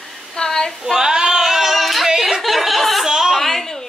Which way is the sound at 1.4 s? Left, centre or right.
Centre.